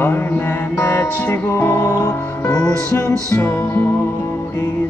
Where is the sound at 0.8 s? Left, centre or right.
Left.